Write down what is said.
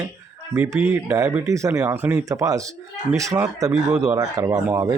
BP, diabetes અને આંખની તપાસ નિષ્ણાત તબીબો દ્વારા કરવામાં આવે.